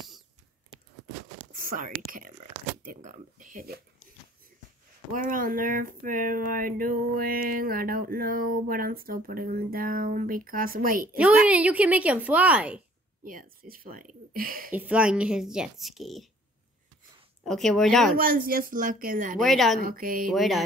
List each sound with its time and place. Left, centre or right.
1.6 s whispering: right
2.8 s speech: right
5.1 s speech: right
11.4 s speech: centre
13.2 s speech: right
14.7 s speech: centre
17.4 s speech: centre
18.1 s speech: right
19.4 s speech: centre
19.8 s speech: right
20.2 s speech: centre